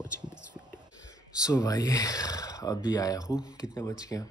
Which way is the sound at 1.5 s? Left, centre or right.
Centre.